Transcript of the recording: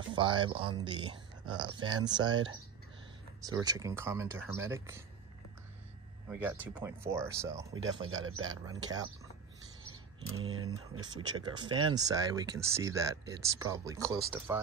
5 on the fan side. So we're checking common to hermetic. We got 2.4, so we definitely got a bad run cap. And if we check our fan side, we can see that it's probably close to 5.